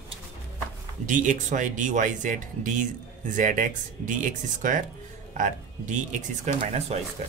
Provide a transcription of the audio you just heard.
dxy, dyz, dzx, dx square R dx square minus y square.